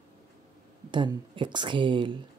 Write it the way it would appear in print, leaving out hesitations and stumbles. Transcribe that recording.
Then exhale.